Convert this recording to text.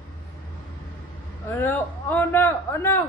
Oh no, oh no, oh no.